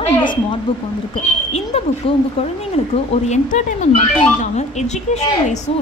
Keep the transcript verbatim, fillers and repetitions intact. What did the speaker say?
இந்த smart book வந்திருக்கு. இந்த புக்கு உங்கள் குழந்தைங்களுக்கு ஒரு என்டர்டைன்மெண்ட் மட்டும் இல்லாமல் எஜுகேஷன் வைஸும்.